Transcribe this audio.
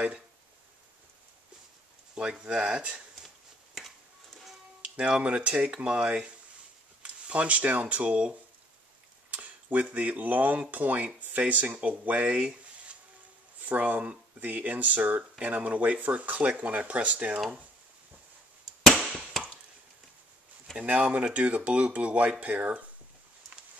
Like that. Now I'm going to take my punch down tool with the long point facing away from the insert, and I'm going to wait for a click when I press down. And now I'm going to do the blue, blue, white pair.